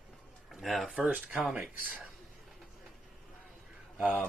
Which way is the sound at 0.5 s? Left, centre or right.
Centre.